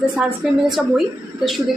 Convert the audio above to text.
Sunscreen জিনিসটা বই, এটা শুধু।